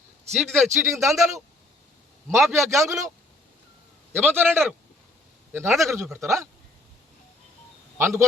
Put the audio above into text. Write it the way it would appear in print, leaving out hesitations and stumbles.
Cheating దందాలు, mafia గ్యాంగులు ఏమంటారంటారు? నా దగ్గర చూపెడతారా? అందుకోసం.